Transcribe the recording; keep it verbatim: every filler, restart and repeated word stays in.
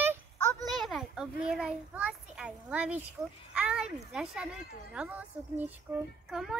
Oblievaj, oblievaj vlasy aj hlavičku, ale mi zašanuj tú novú sukničku. Komu?